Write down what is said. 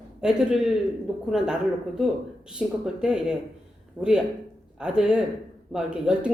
애들을 놓고나 나를 놓고도 귀신 꺾을 때 이래. 우리 아들 막 이렇게 열등.